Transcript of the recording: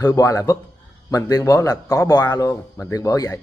Hư boa là vứt. Mình tuyên bố là có boa luôn, mình tuyên bố vậy.